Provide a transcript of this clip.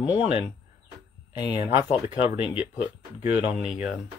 Morning, and I thought the cover didn't get put good on the